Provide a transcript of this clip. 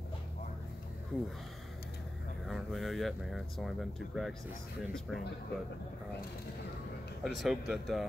Whew. I don't really know yet, man. It's only been 2 practices here in the spring, but I just hope that